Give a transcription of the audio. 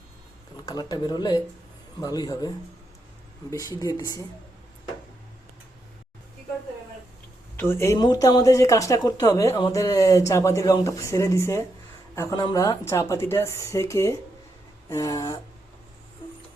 কারণ কালারটা বেরোলে ভালোই হবে। বেশি দিয়ে দিছি। তো এই মুহূর্তে আমাদের যে কাজটা করতে হবে, আমাদের চা পাতির রংটা ছেড়ে দিছে। এখন আমরা চা পাতিটা সেকে।